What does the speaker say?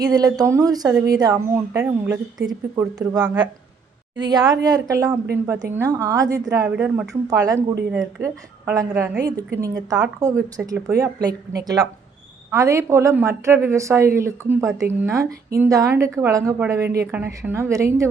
இதில் 90% அமௌண்ட்டை உங்களுக்கு திருப்பி கொடுத்துருவாங்க. இது யார் யாருக்கெல்லாம் அப்படின்னு பார்த்தீங்கன்னா, ஆதி திராவிடர் மற்றும் பழங்குடியினருக்கு வழங்குறாங்க. இதுக்கு நீங்கள் தாட்கோ வெப்சைட்டில் போய் அப்ளை பண்ணிக்கலாம். அதே போல் மற்ற விவசாயிகளுக்கும் பார்த்திங்கன்னா இந்த ஆண்டுக்கு வழங்கப்பட வேண்டிய கனெக்ஷனை விரைந்து.